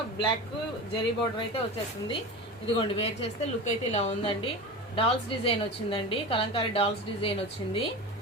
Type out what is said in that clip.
Black zari border అయితే వచ్చేస్తుంది. ఇదిగోండి, వేర్ చేస్తే లుక్ అయితే ఇలా ఉందండి. డాల్స్ డిజైన్ వచ్చిందండి, కలంకారీ డాల్స్ డిజైన్ వచ్చింది.